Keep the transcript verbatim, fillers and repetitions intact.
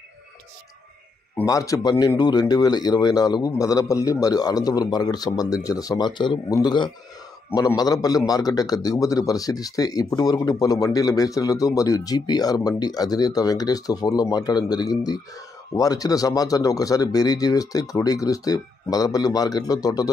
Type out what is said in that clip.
మార్చి పన్నెండు రెండు వేల ఇరవై నాలుగు మదనపల్లి మరియు అనంతపురం మార్కెట్ సంబంధించిన సమాచారం. ముందుగా మన మదనపల్లి మార్కెట్ యొక్క దిగుమతిని పరిశీలిస్తే ఇప్పటి వరకు పలు మండీల మేస్త్రీలతో మరియు జీపీఆర్ మండి అధినేత వెంకటేష్తో ఫోన్లో మాట్లాడడం జరిగింది. వారిచ్చిన సమాచారాన్ని ఒకసారి బేరీజు వేస్తే, క్రోడీకరిస్తే మదనపల్లి మార్కెట్లో తోటతో.